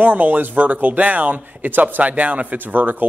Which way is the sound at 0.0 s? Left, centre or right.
Right.